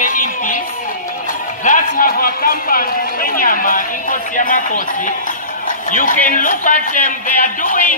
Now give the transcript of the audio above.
Impis that have accompanied Ngwenyama Inkosi ya Makosi. You can look at them, they are doing.